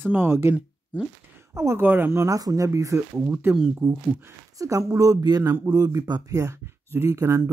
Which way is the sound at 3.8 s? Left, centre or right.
Right.